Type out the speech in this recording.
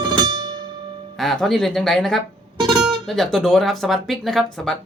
ท่อนนี้เล่นจังไดนะครับ เริ่มจากตัวโดนะครับสะบัด pick นะครับสะบัด